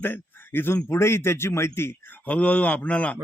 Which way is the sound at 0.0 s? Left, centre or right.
Left.